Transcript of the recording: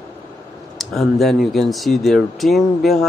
And then you can see their team behind.